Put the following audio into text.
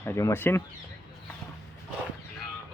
હજુ મશીન.